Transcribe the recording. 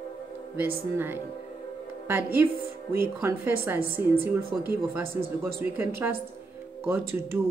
Verse 9. But if we confess our sins, he will forgive of our sins, because we can trust God to do.